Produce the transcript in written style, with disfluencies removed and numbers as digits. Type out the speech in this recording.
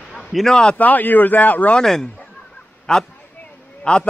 You know, I thought you was out running. I thought.